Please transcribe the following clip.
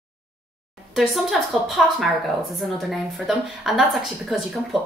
They're sometimes called pot marigolds is another name for them, and that's actually because you can put